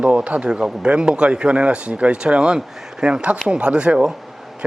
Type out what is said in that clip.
더 타 들어가고 멤버까지 교환해 놨으니까 이 차량은 그냥 탁송 받으세요.